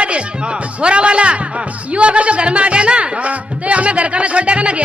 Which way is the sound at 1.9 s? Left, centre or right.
Right.